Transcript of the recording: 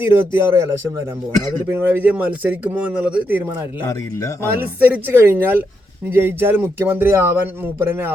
26 election വരാൻ പോകണം. അതിൽ പിണറായി വിജയൻ മത്സരിക്കുമോ എന്നുള്ളത് തീരുമാനമായിട്ടില്ല. അറിയില്ല. മത്സരിച്ചു കഴിഞ്ഞാൽ ഇനി ജയിച്ചാൽ മുഖ്യമന്ത്രി ആവാൻ മൂപ്പരനെ.